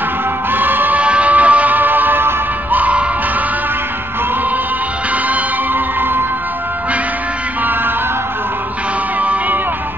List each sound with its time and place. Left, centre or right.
0.5 s music: right
1.0 s music: right
2.8 s music: right
9.2 s music: right